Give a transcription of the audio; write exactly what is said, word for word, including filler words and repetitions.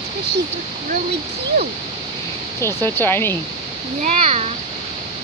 Fishies look really cute. They're so tiny. Yeah.